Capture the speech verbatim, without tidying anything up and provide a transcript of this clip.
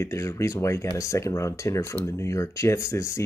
There's a reason why he got a second round tender from the New York Jets this season.